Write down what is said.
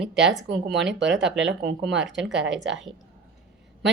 त्याच कुंकुमाने परत आपल्याला कुंकुमार्चन करायचं आहे.